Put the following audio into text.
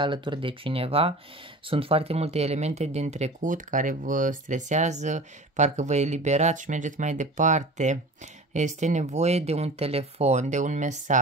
Alături de cineva. Sunt foarte multe elemente din trecut care vă stresează, parcă vă eliberați și mergeți mai departe. Este nevoie de un telefon, de un mesaj.